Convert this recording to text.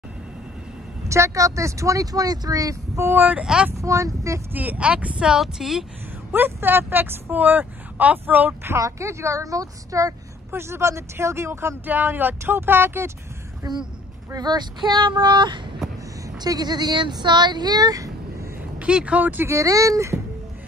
Check out this 2023 Ford F-150 XLT with the FX4 off-road package. You got remote start, pushes the button, the tailgate will come down. You got tow package, reverse camera. Take you to the inside here. Key code to get in.